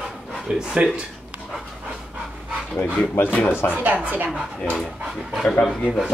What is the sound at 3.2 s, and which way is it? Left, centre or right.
Speech, left.